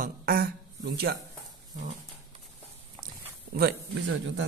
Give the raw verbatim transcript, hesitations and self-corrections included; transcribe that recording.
Bằng A, đúng chưa ạ? Đó. Vậy bây giờ chúng ta.